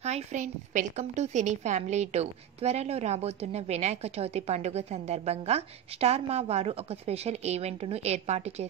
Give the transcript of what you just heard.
Hi friends, welcome to Cine Family 2. త్వరలో రాబోతున్న వినాయక చవితి పండుగ సందర్భంగా స్టార్ మా వారు ఒక స్పెషల్ ఈవెంట్ను ఏర్పాటు.